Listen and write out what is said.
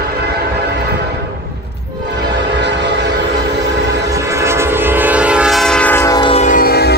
(no speech)